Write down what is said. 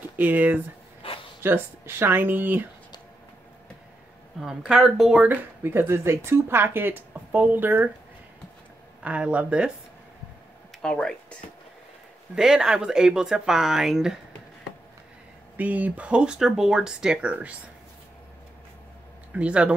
Is just shiny cardboard because it's a two-pocket folder. I love this. All right. Then I was able to find the poster board stickers. These are the